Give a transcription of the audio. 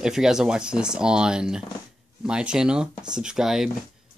If you guys are watching this on my channel, subscribe.